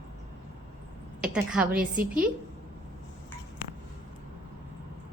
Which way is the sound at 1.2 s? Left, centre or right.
Centre.